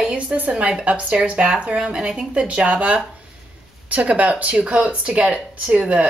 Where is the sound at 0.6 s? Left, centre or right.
Right.